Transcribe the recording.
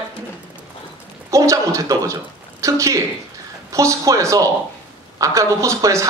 꼼짝 못했던 거죠. 특히 포스코에서 아까도 포스코의